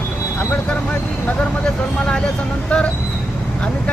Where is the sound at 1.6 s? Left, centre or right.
Centre.